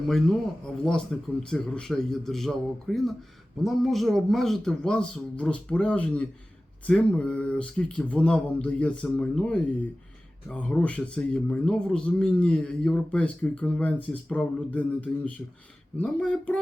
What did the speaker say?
Майно, а власником цих грошей є держава Україна, вона може обмежити вас в розпорядженні цим, оскільки вона вам дає це майно, а гроші — це є майно в розумінні Європейської конвенції з прав людини та інших. Вона має право.